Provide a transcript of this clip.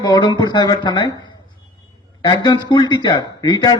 Baharampur cyber থানায় একজন school teacher, retired.